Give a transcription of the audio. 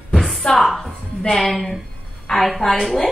soft than I thought it would.